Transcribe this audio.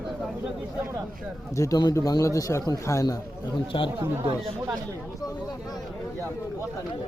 যে টমেটো বাংলাদেশে এখন খায় না, এখন 4 কিলো 10।